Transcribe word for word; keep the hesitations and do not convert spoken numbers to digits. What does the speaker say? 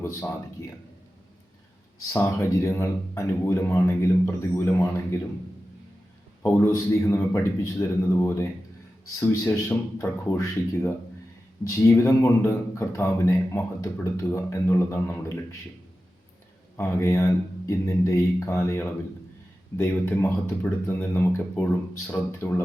സാധിക്കുക. സാഹചര്യങ്ങൾ അനുകൂലമാണെങ്കിലും പ്രതികൂലമാണെങ്കിലും പൗലോസ് ശ്ലീഹ നമ്മെ പഠിപ്പിച്ചു തരുന്നത് പോലെ സുവിശേഷം പ്രഘോഷിക്കുക, ജീവിതം കൊണ്ട് കർത്താവിനെ മഹത്വപ്പെടുത്തുക എന്നുള്ളതാണ് നമ്മുടെ ലക്ഷ്യം. ആകയാൽ ഇന്നിന്റെ ഈ കാലയളവിൽ ദൈവത്തെ മഹത്വപ്പെടുത്തുന്നതിൽ നമുക്കെപ്പോഴും ശ്രദ്ധയുള്ള.